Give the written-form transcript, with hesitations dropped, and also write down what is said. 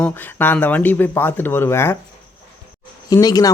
நான் அந்த வண்டியை போய் பார்த்துட்டு வருவேன். இன்றைக்கி நான்.